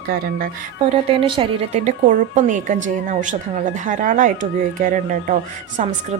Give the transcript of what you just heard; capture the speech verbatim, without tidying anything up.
ാറുണ്ട്. പോരാത്തതിന് ശരീരത്തിൻ്റെ കൊഴുപ്പ് നീക്കം ചെയ്യുന്ന ഔഷധങ്ങൾ ധാരാളമായിട്ട് ഉപയോഗിക്കാറുണ്ട് കേട്ടോ. സംസ്കൃത.